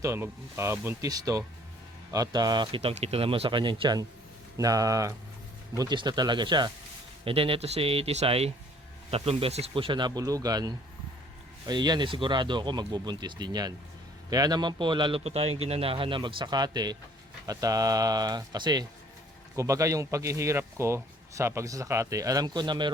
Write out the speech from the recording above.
Ito, buntis to. At kitang-kita naman sa kanyang tiyan na buntis na talaga siya. And then ito si Tisay, tatlong beses po siya nabulugan. Ay yan, eh, sigurado ako magbubuntis din yan. Kaya naman po lalo po tayong ginanahan na magsakate. At kasi kumbaga yung paghihirap ko sa pagsasakate, alam ko na meron